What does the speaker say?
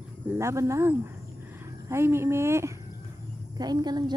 Laban lang. Hi, Mimi. Kain ka lang dyan.